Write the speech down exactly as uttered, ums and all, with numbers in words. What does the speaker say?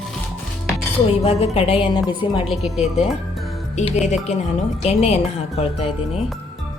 So ಇವಾಗ ಕಡಾಯಿಯನ್ನು ಬಿಸಿ ಮಾಡಲಿಕ್ಕೆ ಇಟ್ಟಿದ್ದೆ. ಈಗ ಇದಕ್ಕೆ ನಾನು ಎಣ್ಣೆಯನ್ನು ಹಾಕ್ಕೊಳ್ತಾ ಇದ್ದೀನಿ.